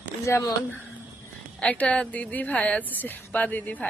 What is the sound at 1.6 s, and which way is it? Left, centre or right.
A woman's voice, centre.